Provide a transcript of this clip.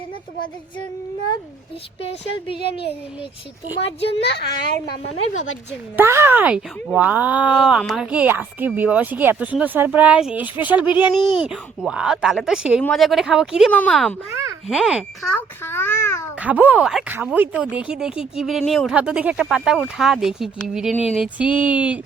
তোমাদের জন্য স্পেশাল বিরিয়ানি এনেছি, তোমার জন্য আর মামামের বাবার জন্য। তাই? ওয়াও, আমাকে আজকে বিবাহবার্ষিকী এত সুন্দর surprise, special biryani. Wow, তাহলে তো সেই মজা করে খাবো। কি রে মামাম? হ্যাঁ। খাও খাও। খাবো, আর খাবোই তো। দেখি দেখি কি বিরিয়ানি, উঠা তো দেখি, একটা পাতা উঠা, দেখি কি বিরিয়ানি এনেছি।